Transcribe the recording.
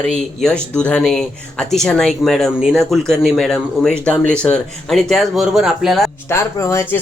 Yash Dudhane, Atisha Naik madam, Neena Kulkarni madam, Umesh Damle sir आणि त्याचबरोबर आपल्याला star प्रवाहाचे.